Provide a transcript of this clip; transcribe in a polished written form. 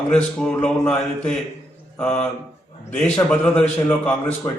కాంగ్రెస్ లో ఉన్న ఏదైతే దేశ భద్రత విషయంలో కాంగ్రెస్ కు.